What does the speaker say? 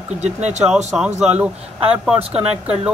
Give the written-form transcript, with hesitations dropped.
जितने चाहो सॉन्ग्स डालो, एयरपॉड्स कनेक्ट कर लो।